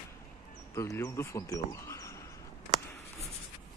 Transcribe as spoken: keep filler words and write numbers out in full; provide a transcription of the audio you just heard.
Pavilhão de Fontelo.